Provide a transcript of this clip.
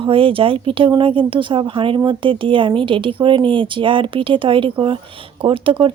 হয়ে যায়। পিঠেগুলো কিন্তু সব হাঁড়ির মধ্যে দিয়ে আমি রেডি করে নিয়েছি। আর পিঠে তৈরি করতে করতে।